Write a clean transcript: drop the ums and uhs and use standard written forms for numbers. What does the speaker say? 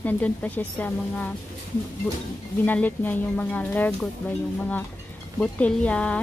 Nandun pa siya sa mga binalik niya yung mga lergot ba, yung mga botelya.